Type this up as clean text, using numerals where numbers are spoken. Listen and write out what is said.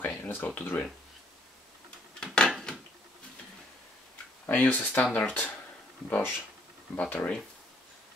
Okay, let's go to drill. I use a standard Bosch battery.